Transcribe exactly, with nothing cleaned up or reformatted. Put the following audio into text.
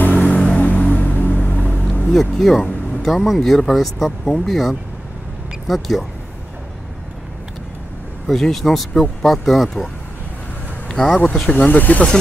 E aqui, ó, tem uma mangueira, parece que tá bombeando. Aqui, ó. Pra gente não se preocupar tanto, ó. A água tá chegando aqui, tá sendo